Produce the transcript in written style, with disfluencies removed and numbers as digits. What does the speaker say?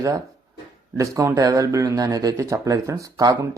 Discount available ఉంది అనేది అయితే చెప్పలేదు ఫ్రెండ్స్. కాకుంటే.